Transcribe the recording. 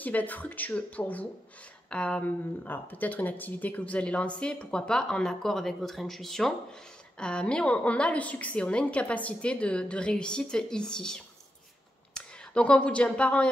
Qui va être fructueux pour vous. Alors peut-être une activité que vous allez lancer, pourquoi pas, en accord avec votre intuition. Mais on a le succès, on a une capacité de réussite ici. Donc on vous dit un parent.